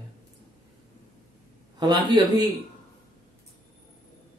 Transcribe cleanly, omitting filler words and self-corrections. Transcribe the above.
हालांकि अभी।